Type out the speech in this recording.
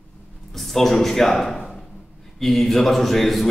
Stworzył świat i zobaczył, że jest zły.